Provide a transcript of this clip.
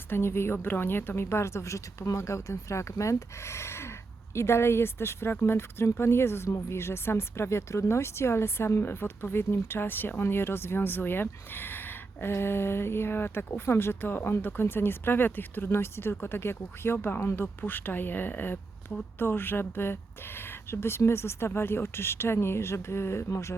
Stanie w jej obronie. To mi bardzo w życiu pomagał ten fragment. I dalej jest też fragment, w którym Pan Jezus mówi, że sam sprawia trudności, ale sam w odpowiednim czasie On je rozwiązuje. Ja tak ufam, że to On do końca nie sprawia tych trudności, tylko tak jak u Hioba, On dopuszcza je po to, żebyśmy zostawali oczyszczeni, żeby może